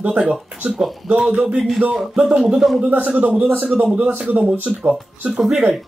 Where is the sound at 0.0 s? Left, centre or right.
Right.